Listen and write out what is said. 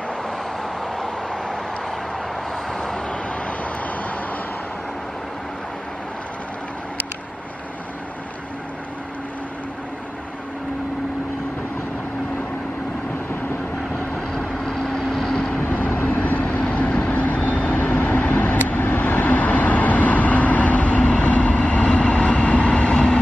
(no speech)